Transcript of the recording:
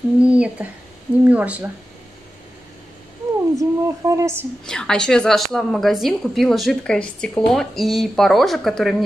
Не мерзла. Ой, моя хорошая. А еще я зашла в магазин, купила жидкое стекло и порожек, который мне